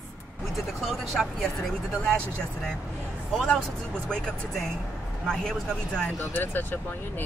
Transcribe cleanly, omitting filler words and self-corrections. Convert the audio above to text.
We did the clothing shopping yesterday. We did the lashes yesterday. All I was supposed to do was wake up today. My hair was gonna be done. Go get a touch up on your nails.